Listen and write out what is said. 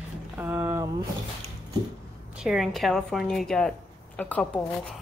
Here in California, you got a couple.